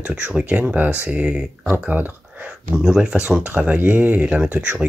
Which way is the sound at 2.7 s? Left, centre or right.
Centre.